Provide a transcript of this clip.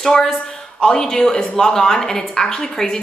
Stores. All you do is log on, and it's actually crazy.